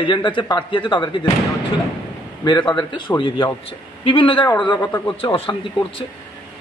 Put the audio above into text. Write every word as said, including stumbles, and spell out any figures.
Agent আছে, প্রার্থী আছে, তাদেরকে যেতে দেওয়া হচ্ছে না, মেরে তাদেরকে সরিয়ে দেওয়া হচ্ছে। বিভিন্ন জায়গায় অরাজকতা করছে, অশান্তি করছে।